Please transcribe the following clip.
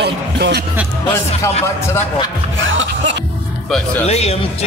Where's the come back to that one? But Liam.